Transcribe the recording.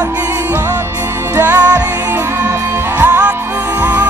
Dari aku.